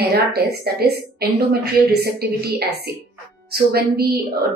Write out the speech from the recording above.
ERA test, that is endometrial receptivity assay. So when we